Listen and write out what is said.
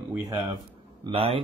We have 9.